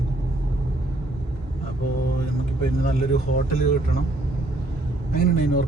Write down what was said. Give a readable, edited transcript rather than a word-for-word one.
അപ്പോൾ നമുക്കിപ്പോൾ ഇനി നല്ലൊരു ഹോട്ടൽ കിട്ടണം. അങ്ങനെയുണ്ടായിരുന്നു.